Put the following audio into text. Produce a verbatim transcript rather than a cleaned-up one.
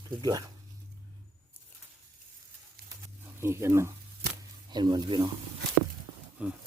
สุดยอด นี่กันหนึ่ง เห็นมันพี่น้อง